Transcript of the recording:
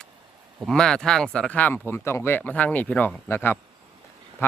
ผมมาทางสารคามผมต้องแวะมาทางนี้พี่น้องนะครับ